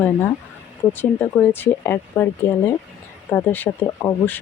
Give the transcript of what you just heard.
হয় না। তো চিন্তা করেছি একবার গেলে তাদের সাথে অবশ্যই।